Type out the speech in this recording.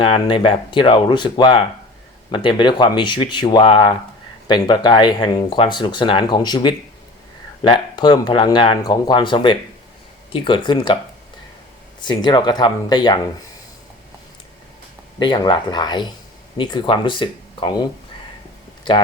งานในแบบที่เรารู้สึกว่า มันเต็มไปด้วยความมีชีวิตชีวา เปล่งประกายแห่งความสนุกสนานของชีวิต และเพิ่มพลังงานของความสำเร็จ ที่เกิดขึ้นกับ สิ่งที่เรากระทำได้อย่างหลากหลาย นี่คือความรู้สึกของ การ